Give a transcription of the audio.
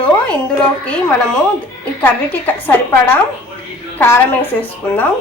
ఇందులోకి మనము ఈ కర్రీకి సరిపడా కారం వేసేసుకుందాం.